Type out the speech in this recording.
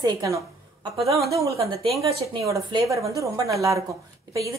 சேர்க்கணும். அப்பதான் வந்து உங்களுக்கு அந்த தேங்காய் சட்னியோட ஃப்ளேவர் வந்து ரொம்ப நல்லா இருக்கும். இப்போ இது.